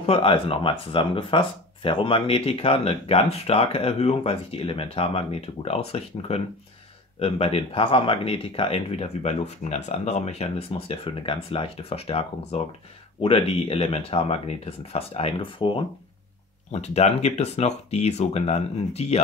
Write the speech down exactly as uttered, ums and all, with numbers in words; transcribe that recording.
Also nochmal zusammengefasst, Ferromagnetika, eine ganz starke Erhöhung, weil sich die Elementarmagnete gut ausrichten können. Ähm, bei den Paramagnetika entweder wie bei Luft ein ganz anderer Mechanismus, der für eine ganz leichte Verstärkung sorgt, oder die Elementarmagnete sind fast eingefroren. Und dann gibt es noch die sogenannten Dia.